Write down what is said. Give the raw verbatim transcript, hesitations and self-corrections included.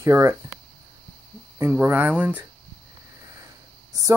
Here at, in Rhode Island. So.